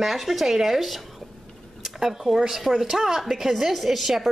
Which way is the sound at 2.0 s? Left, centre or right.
Centre.